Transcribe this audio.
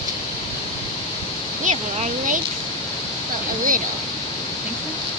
He has long legs. Well, a little. Think so?